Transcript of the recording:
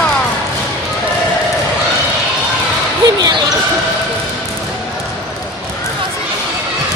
Mira.